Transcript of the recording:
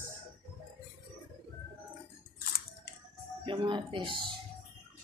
Kamatis.